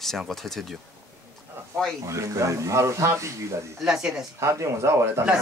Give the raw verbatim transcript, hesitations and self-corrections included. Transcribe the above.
C'est encore très très dur. On les reconnaît bien.